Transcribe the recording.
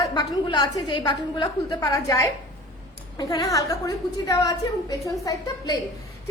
বাটনগুলো আছে, যে বাটনগুলো খুলতে পারা যায়। এখানে হালকা করে কুচি দেওয়া আছে এবং পেছন সাইডটা প্লেন।